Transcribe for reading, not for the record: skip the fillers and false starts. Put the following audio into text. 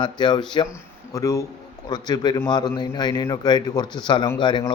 അത്യാവശ്യം ഒരു കുറച്ച് പെരുമാറുന്നതിനും അതിനൊക്കെ ആയിട്ട് കുറച്ച് സ്ഥലവും കാര്യങ്ങളൊക്കെ.